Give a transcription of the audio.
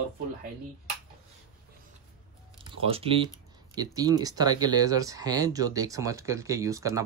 Powerful, highly costly. ये तीन इस तरह के लेज़र्स हैं जो देख समझ करके यूज़ करना।